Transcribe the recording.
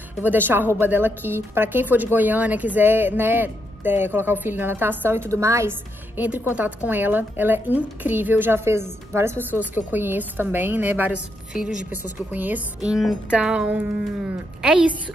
Eu vou deixar a arroba dela aqui. Pra quem for de Goiânia, quiser, né, colocar o filho na natação e tudo mais, entre em contato com ela. Ela é incrível, já fez várias pessoas que eu conheço também, né? Vários filhos de pessoas que eu conheço. Então, é isso.